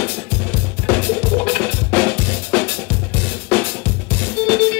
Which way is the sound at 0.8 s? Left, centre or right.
Left.